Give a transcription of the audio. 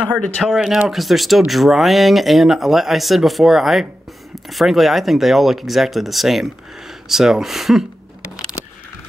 Hard to tell right now because they're still drying, and like I said before, frankly, I think they all look exactly the same. So.